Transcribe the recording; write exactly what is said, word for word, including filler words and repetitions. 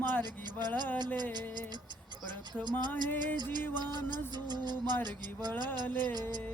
मार्गी वळले, प्रथम हे जीवन सुमार्गी वळले.